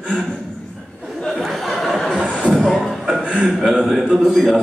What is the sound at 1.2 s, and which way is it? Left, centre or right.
Chuckle, centre.